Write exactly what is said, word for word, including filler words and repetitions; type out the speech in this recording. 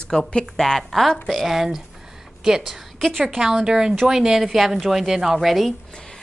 Go pick that up and get, get your calendar and join in if you haven't joined in already.